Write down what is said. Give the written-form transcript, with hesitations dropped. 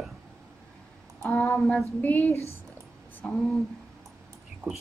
Must be some. कुछ।